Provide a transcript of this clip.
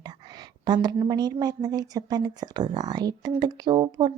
12 മണിയിൽ മരുന്ന് കഴിച്ചപ്പോൾ എന്നെ ചെറുതായിട്ട് എന്തൊക്കെയോ പോലെ.